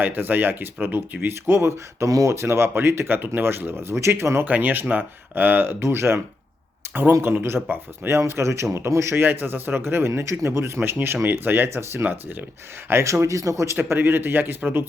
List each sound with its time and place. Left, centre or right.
0.0 s speech: right
2.0 s speech: right
4.4 s speech: right
9.2 s speech: right
10.8 s speech: right
12.9 s speech: right
13.9 s speech: right